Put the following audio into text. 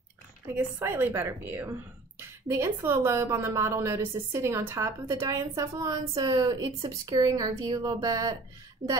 I guess slightly better view. The insula lobe on the model, notice, is sitting on top of the diencephalon, so it's obscuring our view a little bit. The